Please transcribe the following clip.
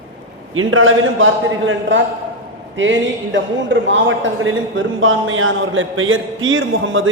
இன்றளவிலும் பார்த்தீர்கள் என்றால் தேனி இந்த 3 மாவட்டங்களிலும் பெரும்பான்மையானவர்களை பெயர் பீர் முகமது.